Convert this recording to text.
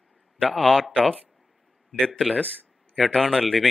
The art of deathless eternal living.